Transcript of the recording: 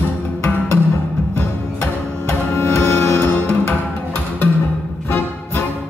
(no speech)